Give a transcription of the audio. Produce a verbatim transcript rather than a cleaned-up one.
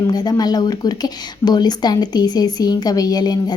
కదా, మళ్ళీ ఊరికూరికే బోలి స్టాండ్ తీసేసి ఇంకా వెయ్యలేను కదా.